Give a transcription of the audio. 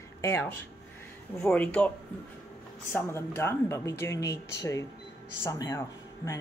out. We've already got some of them done, but we do need to somehow manage.